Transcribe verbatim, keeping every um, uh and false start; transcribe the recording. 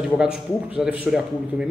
Advogados Públicos, a Defensoria Pública do M.